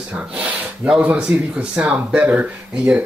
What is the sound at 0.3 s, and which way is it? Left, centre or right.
Speech, centre.